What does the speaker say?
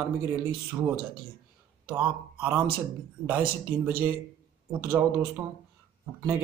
Army की rally शुरू हो जाती है। तो आप आराम से 2:30 से 3 बजे उठ जाओ दोस्तों। उठने के।